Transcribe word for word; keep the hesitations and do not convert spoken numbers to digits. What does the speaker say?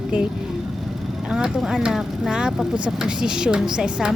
Kay ang atong anak naa pa pud sa posisyon sa.